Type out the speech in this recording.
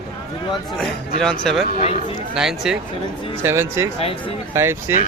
017 017 96 96 76 56। 56।